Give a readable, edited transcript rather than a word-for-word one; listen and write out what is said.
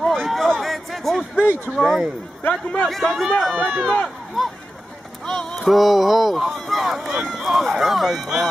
Full speed, Teron. Back him up, back him up, back him up. Hold, hold. Everybody.